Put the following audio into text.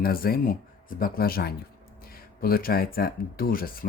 На зиму з баклажанів. Получається дуже смачно.